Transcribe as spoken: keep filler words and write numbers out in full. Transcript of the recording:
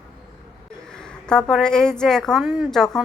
তারপরে এই যে এখন যখন।